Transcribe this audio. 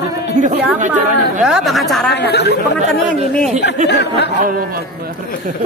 Siapa? Ya, pengacaranya. Pengacaranya yang gini. Allah Akbar.